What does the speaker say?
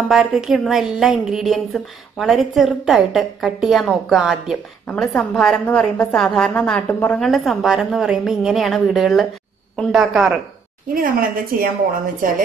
സംഭാരത്തേക്ക് ഇടുന്ന എല്ലാ ഇൻഗ്രീഡിയൻസും വളരെ ചെറുതായിട്ട് കട്ട് ചെയ്യാൻ നോക്കുക ആദ്യം. നമ്മൾ സംഭാരം എന്ന് പറയുമ്പോൾ സാധാരണ നാട്ടിൻപുറങ്ങളുടെ സംഭാരം എന്ന് പറയുമ്പോൾ ഇങ്ങനെയാണ് വീടുകളിൽ ഉണ്ടാക്കാറ്. ഇനി നമ്മൾ എന്താ ചെയ്യാൻ പോകണമെന്ന് വെച്ചാൽ